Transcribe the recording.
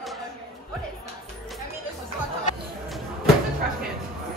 What is that? I mean, this is hot dog. It's a trash can.